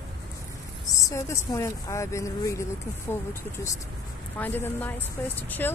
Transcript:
So this morning I've been really looking forward to just finding a nice place to chill.